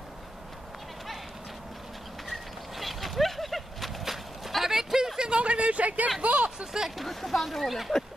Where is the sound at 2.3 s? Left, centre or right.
Centre; by 6.5 s right.